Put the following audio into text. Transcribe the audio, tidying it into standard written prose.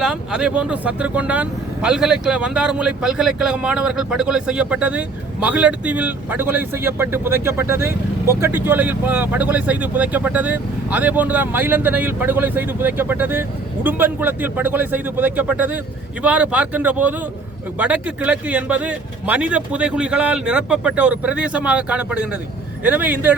அதே போன்று சத்துருக்கொண்டான் பல்கலைக்கழக வந்தாறுமூலை பல்கலைக்கழக மாணவர்கள் படுகொலை செய்யப்பட்டது, மகிழடித்தீவில் படுகொலை செய்யப்பட்டு புதைக்கப்பட்டது, கொக்கட்டிச்சோலையில் படுகொலை செய்து புதைக்கப்பட்டது, அதே போன்றுதான் மயிலந்தனையில் படுகொலை செய்து புதைக்கப்பட்டது, உடும்பன்குளத்தில் படுகொலை செய்து புதைக்கப்பட்டது. இவ்வாறு பார்க்கின்ற போது வடக்கு கிழக்கு என்பது மனித புதைகுழிகளால் நிரப்பப்பட்ட ஒரு பிரதேசமாக காணப்படுகின்றது. எனவே இந்த